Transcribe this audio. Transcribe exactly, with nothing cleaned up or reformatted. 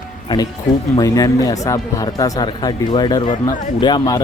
आणि खूप महिन्यांनी असा भारतासारखा डिवायडरवरनं उड्या मारत.